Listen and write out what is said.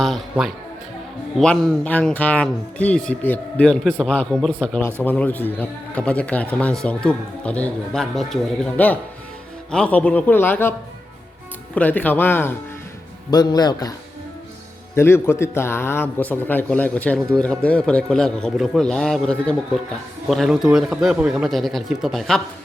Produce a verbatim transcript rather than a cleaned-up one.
ห่วย วันอังคารที่ สิบเอ็ด เดือนพฤษภาคมพุทธศักราช สองพันห้าร้อยสิบสี่ ครับ กับบรรยากาศประมาณ สอง ทุ่ม ตอนนี้อยู่บ้านบอสโจนะพี่น้องเด้อ เอาขอบคุณกับผู้หลายครับ ผู้ใดที่เข้ามา เบิ่งแล้วกะ อย่าลืมกดติดตาม กด subscribe กดไลค์กดแชร์ลงตัวนะครับเด้อผู้ใดกดแล้วก็ขอบคุณผู้หลายผู้ใดที่ยังบ่กดกะกดให้ลงตัวนะครับเด้อเพื่อเป็นกำลังใจในการคลิปต่อไปครับ